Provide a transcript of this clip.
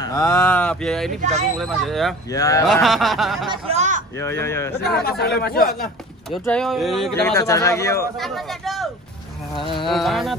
Nah, biaya ini ditanggung oleh Mas ya. Ya. Yo yo yo. Boleh Mas Yo. Yaudah, yo. Kita jalan lagi yuk. Mana?